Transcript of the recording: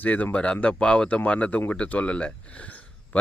செய்தோம் பாரு, அந்த பாவத்தை மரணத்தை உங்ககிட்ட சொல்லலை.